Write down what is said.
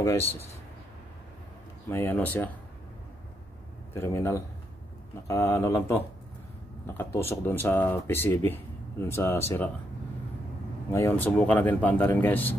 Guys, may ano siya, terminal. Naka ano lang to, nakatusok doon sa PCB, doon sa sira. Ngayon subukan natin paandarin guys.